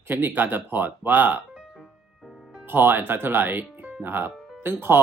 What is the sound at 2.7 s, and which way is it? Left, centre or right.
Speech, right.